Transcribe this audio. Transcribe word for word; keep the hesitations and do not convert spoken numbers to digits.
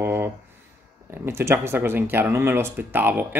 Metto già questa cosa in chiaro, non me lo aspettavo. È